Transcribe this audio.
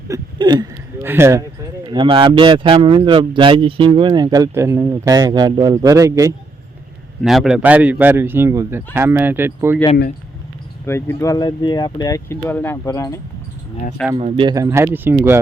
એમાં આ બે થામ મિત્રો જાજી સિંગુ ને કલ્પેશ ને ઘાયે ઘા ડોલ ભરાઈ ગઈ ને આપણે પારવી પારવી સિંગુ થામે ઠેઠ પોગ્યા ને તો એ ડોલ હતી, આપણે આખી ડોલ ના ભરાણી. આ સામે બે સામે સારી સિંગુ.